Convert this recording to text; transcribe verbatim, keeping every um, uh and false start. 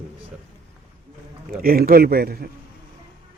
Sir. ఏం కోల్పోయారు?